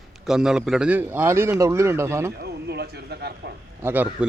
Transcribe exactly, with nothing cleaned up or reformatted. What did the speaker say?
കന്നളപ്പിലടഞ്ഞ് ആലിയിലുണ്ടോ? ഉള്ളിലുണ്ടോ സാധനം? ഒന്നുള്ള ചെറുത കറുപ്പാണ്. ആ കറുപ്പിൽ.